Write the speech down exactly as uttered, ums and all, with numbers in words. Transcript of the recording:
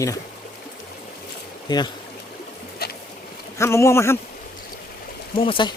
นี่นะ นี่นะ ห้ามมะม่วงมาห้าม ม่วงมาใส่